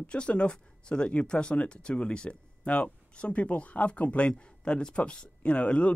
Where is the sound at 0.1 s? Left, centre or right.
Left.